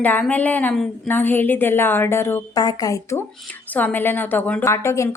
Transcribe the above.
ಆಮೇಲೆ ನಾವು ಹೇಳಿದ್ದೆಲ್ಲ ಆರ್ಡರು ಪ್ಯಾಕ್ ಆಯಿತು. ಸೊ ಆಮೇಲೆ ನಾವು ತೊಗೊಂಡು ಆಟೋಗೆ.